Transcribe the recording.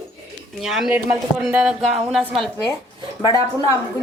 Omelette ಮಲ್ತ್ ಕೊಂಡ ಉಣಸ್ ಮಲ್ಪೆ ಬಡ ಪುನಃ.